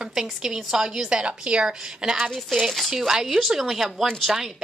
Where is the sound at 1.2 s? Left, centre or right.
Right.